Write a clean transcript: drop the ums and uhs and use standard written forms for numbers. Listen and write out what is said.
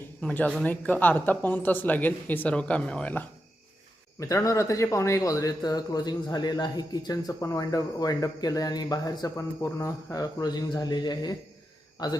म्हणजे अजून एक अर्धा पाऊण तास लागेल हे सर्व कामे व्हायला. मित्रांनो, रात्रीचे 12:45 वाजले, तर क्लोजिंग झालेलं आहे. किचनचं पण वाइंडअप केलं आहे आणि बाहेरचं पण पूर्ण क्लोजिंग झालेले आहे. आज.